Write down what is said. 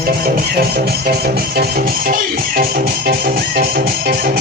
Marica.